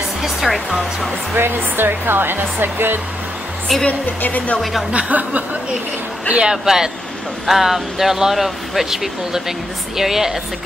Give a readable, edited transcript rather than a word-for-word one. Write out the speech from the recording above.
It's historical as well. It's very historical and it's a good... Even though we don't know about it. Yeah, but there are a lot of rich people living in this area. It's a